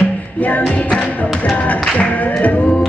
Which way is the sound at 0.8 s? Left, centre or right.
Left.